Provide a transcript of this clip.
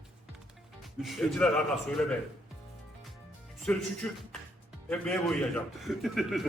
Bence de kanka söylemeyin. Yüksel çünkü pembeye boyayacağım.